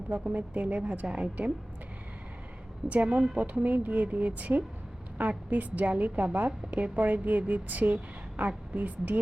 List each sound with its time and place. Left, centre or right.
0.1 s a woman's voice: right
2.9 s a woman's voice: right